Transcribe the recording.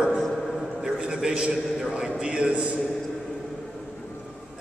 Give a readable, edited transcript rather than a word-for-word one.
Their innovation, their ideas.